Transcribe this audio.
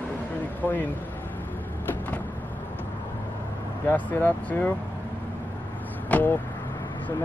It's really clean. Gassed it up too. It's full. So